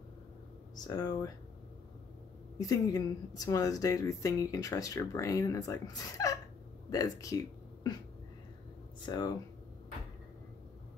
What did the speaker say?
So you think you can, it's one of those days where you think you can trust your brain, and it's like, that's cute. So.